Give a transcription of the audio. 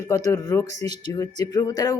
কত রোগ সৃষ্টি হচ্ছে প্রভু, তারা।